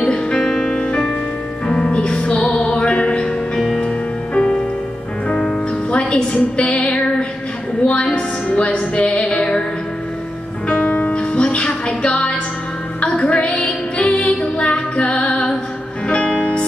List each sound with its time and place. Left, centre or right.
0.0 s music: left
0.4 s music: centre
0.7 s music: left
3.5 s music: centre
3.8 s music: left
5.9 s music: left
10.9 s music: left
11.1 s music: left
13.6 s music: left